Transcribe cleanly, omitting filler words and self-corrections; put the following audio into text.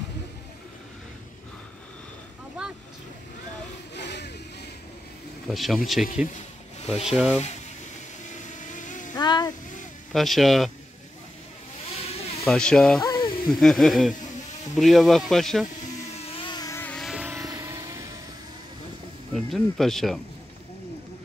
Paşamı çekeyim. Paşam. Paşa. Paşa. Buraya bak paşa. Gördün mü paşam?